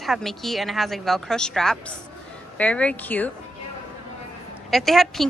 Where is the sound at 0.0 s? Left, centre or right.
Centre.